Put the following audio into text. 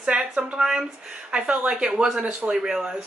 Set sometimes. I felt like it wasn't as fully realized.